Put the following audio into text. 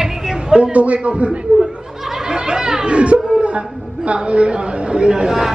Untungnya kok sepura.